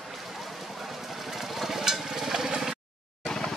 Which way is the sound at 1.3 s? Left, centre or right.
Centre.